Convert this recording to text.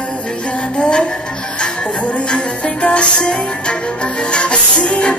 Over yonder, what do you think I see? I see.